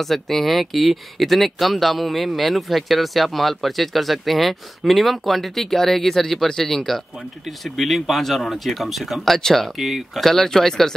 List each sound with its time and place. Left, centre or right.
0.0 s speech: centre
9.8 s speech: centre